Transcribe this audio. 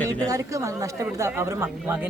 വീട്ടുകാർക്ക് നഷ്ടപ്പെട്ടത് അവരുടെ മകൻ.